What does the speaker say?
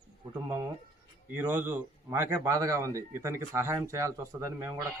కుటుంబము ఈరోజు మాకే బాధగా ఉంది. ఇతనికి సహాయం చేయాల్సి వస్తుందని మేము కూడా.